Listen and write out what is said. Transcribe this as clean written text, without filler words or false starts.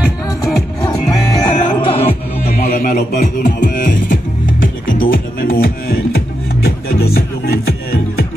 Pero que muéveme los pelos de una vez. Dile que tú eres mi mujer, que yo soy un infiel.